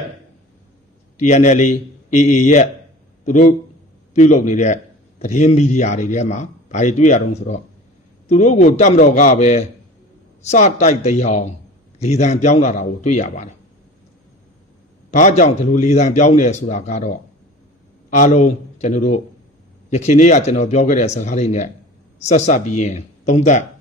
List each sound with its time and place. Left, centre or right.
1.2 s a man's voice: left
15.0 s a man's voice: left
18.1 s a man's voice: left